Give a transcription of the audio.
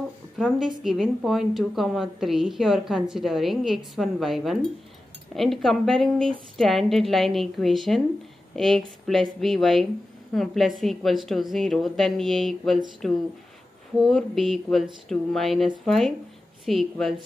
From this given point 2, 3, here considering x1 y1 and comparing the standard line equation ax plus by plus equals to 0, then a equals to 4, b equals to minus 5, c equals